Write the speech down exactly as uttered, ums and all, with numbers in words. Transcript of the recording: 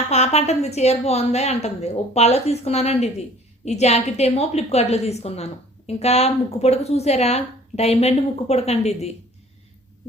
పాప అంటుంది చీర బాగుంది అంటుంది. ఉప్పాలో తీసుకున్నానండి ఇది. ఈ జాకెట్ ఏమో ఫ్లిప్కార్ట్లో తీసుకున్నాను. ఇంకా ముక్కు పుడక చూసారా, డైమండ్ ముక్కు పుడక అండి ఇది.